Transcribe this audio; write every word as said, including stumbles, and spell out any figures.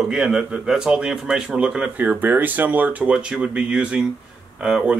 Again, that, that's all the information we're looking up here. Very similar to what you would be using uh, or